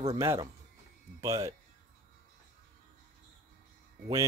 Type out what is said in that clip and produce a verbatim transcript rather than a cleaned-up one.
Met him, but when